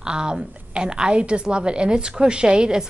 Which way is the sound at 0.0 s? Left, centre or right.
Right.